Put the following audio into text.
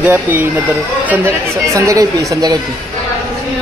उद्या पी, नंतर संध्याकाळी पी, संध्याकाळी पी.